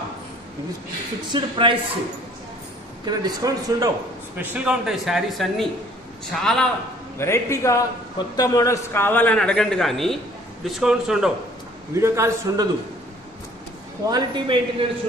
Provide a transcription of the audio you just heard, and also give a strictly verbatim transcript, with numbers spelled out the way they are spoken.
ఇది fixed price, ఇక్కడ discounts ఉండవు. స్పెషల్గా ఉంటాయి శారీస్ అన్నీ. చాలా వెరైటీగా కొత్త మోడల్స్ కావాలని అడగండి, కానీ డిస్కౌంట్స్ ఉండవు, వీడియో కాల్స్ ఉండదు, క్వాలిటీ మెయింటెనెన్స్.